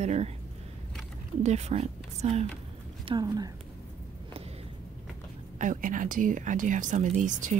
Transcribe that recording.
That are different, so I don't know. Oh, and I do have some of these too.